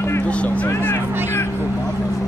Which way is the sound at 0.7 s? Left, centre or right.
Left.